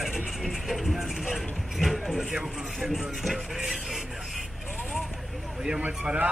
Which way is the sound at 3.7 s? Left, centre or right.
Centre.